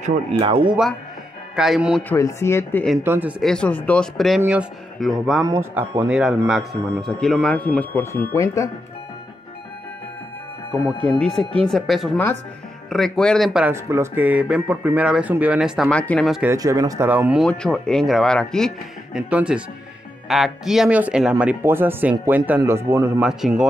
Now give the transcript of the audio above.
La uva, cae mucho el 7, entonces esos dos premios los vamos a poner al máximo, amigos. Aquí lo máximo es por 50, como quien dice 15 pesos más. Recuerden, para los que ven por primera vez un video en esta máquina, amigos, que de hecho ya habíamos tardado mucho en grabar aquí. Entonces, aquí, amigos, en las mariposas se encuentran los bonos más chingones.